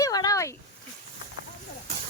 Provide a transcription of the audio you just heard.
Vada Bai.